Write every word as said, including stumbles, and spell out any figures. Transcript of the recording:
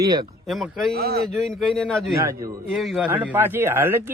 એમાં કઈને જોઈને કઈને ના જોઈ ના જોઈ. એવી વાત. અને પાછી હલકી.